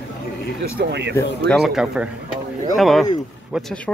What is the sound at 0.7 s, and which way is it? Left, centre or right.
Speech, right.